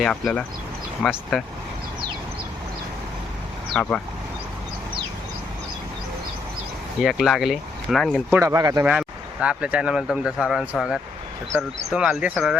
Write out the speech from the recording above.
आपल्याला मस्त. हा पा, एक लागली. आणखीन पुढं बघा तुम्ही. तर आपल्या चॅनलमध्ये तुमचं सर्वांचं स्वागत. तर तुम्हाला दिसत.